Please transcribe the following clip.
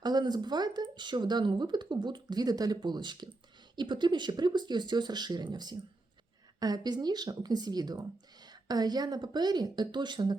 Але не забувайте, що в даному випадку будуть дві деталі полочки. І потрібні ще припуски ось ці ось розширення всі. Пізніше, у кінці відео, я на папері точно.